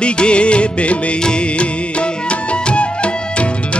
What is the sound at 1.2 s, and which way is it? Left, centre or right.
Music, left.